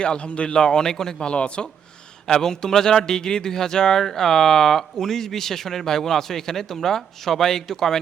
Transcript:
আলহামদুলিল্লাহ অনেক অনেক ভালো আছো। এবং তোমরা যারা ডিগ্রি 2019-20 সেশনের ভাই বোন আছো এখানে, তোমরা সবাই একটু কমেন্ট।